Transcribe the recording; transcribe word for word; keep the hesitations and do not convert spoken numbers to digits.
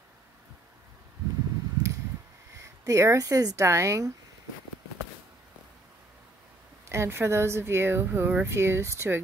The earth is dying, and for those of you who refuse to